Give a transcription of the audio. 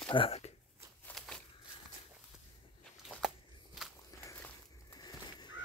Fuck.